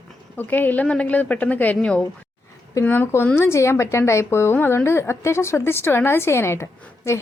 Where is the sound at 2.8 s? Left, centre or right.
Left.